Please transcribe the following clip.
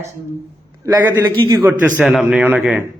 আসেনি। লেগে দিলে কি কি করতেছেন আপনি ওনাকে?